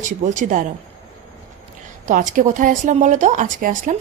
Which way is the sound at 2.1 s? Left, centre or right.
Right.